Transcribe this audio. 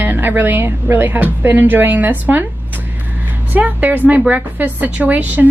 And I really, really have been enjoying this one. So yeah, there's my breakfast situation.